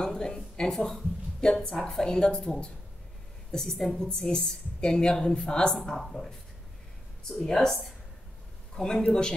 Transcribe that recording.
Anderen einfach, ja, zack, verändert, tot. Das ist ein Prozess, der in mehreren Phasen abläuft. Zuerst kommen wir wahrscheinlich